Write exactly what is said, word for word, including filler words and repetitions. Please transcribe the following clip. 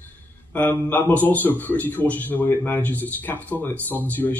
Um, Admiral's also pretty cautious in the way it manages its capital and its solvency ratio.